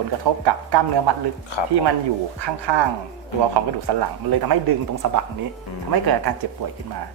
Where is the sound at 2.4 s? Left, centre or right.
Right.